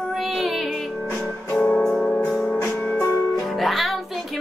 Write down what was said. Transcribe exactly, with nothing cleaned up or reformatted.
I'm thinking.